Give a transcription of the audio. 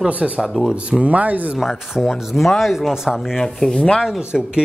Processadores, mais smartphones, mais lançamentos, mais não sei o que.